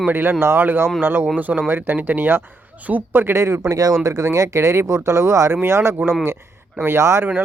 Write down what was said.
மடியில் 4 காம்பு நல்லா ஒன்று சொன்ன மாதிரி தனித்தனியாக சூப்பர் கிடேரி விற்பனைக்காக வந்திருக்குதுங்க. கிடேரி பொறுத்தளவு அருமையான குணம்ங்க. நம்ம யார் வேணாலும்.